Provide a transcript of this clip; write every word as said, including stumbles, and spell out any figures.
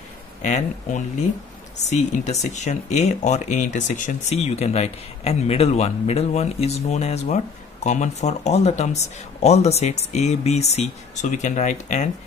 N only C intersection A or A intersection C you can write. And middle one, middle one is known as what? Common for all the terms, all the sets A, B, C. So we can write N.